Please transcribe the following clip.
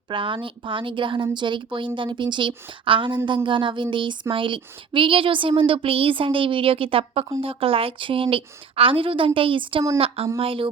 పాణిగ్రహణం జరిగిపోయిందనిపించి ఆనందంగా నవ్వింది smiley. Video చూసే ముందు ప్లీజ్ అండి, ఈ వీడియోకి తప్పకుండా ఒక లైక్ చేయండి. అనిరుద్ అంటే ఇష్టమున్న అమ్మాయిలు.